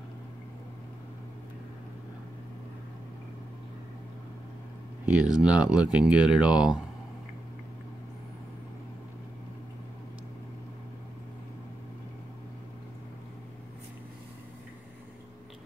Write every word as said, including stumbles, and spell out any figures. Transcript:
He is not looking good at all.